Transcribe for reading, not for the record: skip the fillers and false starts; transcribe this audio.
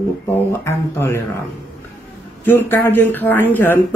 Glucose intolerant ជួនកាលយើងខ្លាញ់ច្រើន។